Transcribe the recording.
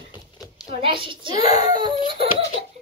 Нааш чи.